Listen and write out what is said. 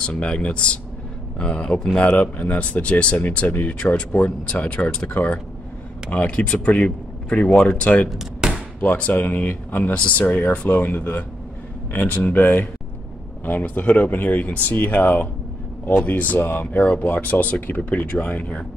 Some magnets. Open that up, and that's the J1772 charge port. That's how I charge the car. Keeps it pretty watertight, blocks out any unnecessary airflow into the engine bay. And with the hood open here, you can see how all these aero blocks also keep it pretty dry in here.